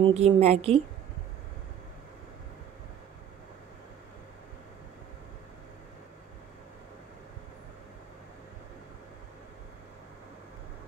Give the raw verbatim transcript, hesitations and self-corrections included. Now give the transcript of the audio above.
Maggi.